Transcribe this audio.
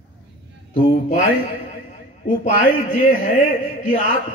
तो उपाय ये है कि आप।